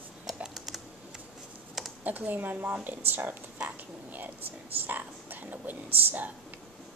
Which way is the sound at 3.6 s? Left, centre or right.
Right.